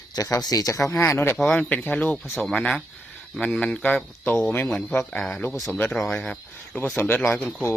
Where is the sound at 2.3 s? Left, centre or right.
Centre.